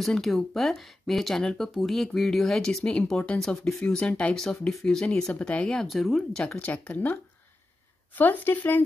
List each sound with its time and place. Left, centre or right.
0.0 s speech: centre
1.7 s speech: centre
2.8 s speech: left
4.4 s speech: centre
5.9 s speech: centre
6.4 s speech: left